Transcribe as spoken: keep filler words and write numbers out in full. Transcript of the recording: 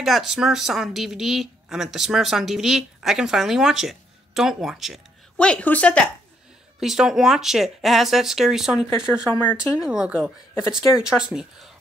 I got Smurfs on D V D. I meant the Smurfs on D V D. I can finally watch it. Don't watch it. Wait, who said that? Please don't watch it. It has that scary Sony Pictures Home Entertainment logo. If it's scary, trust me.